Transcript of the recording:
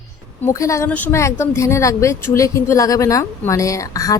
মুখে লাগানোর সময় একদম ধ্যানে রাখবে, চুলে কিন্তু লাগাবে না, মানে হাত।